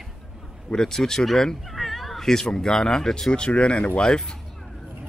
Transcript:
With the two children. He's from Ghana. The two children and the wife.